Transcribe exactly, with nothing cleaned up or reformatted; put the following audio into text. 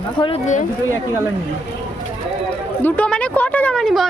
হলুদ দে। দুটোই একই কালার নিবি। দুটো মানে কটা জামা নিবো?